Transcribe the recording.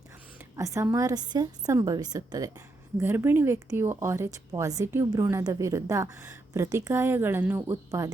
ಅಸಾಮರಸ್ಯ ಸಂಭವಿಸುತ್ತದೆ. ಗರ್ಭಿಣಿ ವ್ಯಕ್ತಿಯು RH positive ಭ್ರೂಣದ ವಿರುದ್ಧ ಪ್ರತಿಕಾಯಗಳನ್ನು.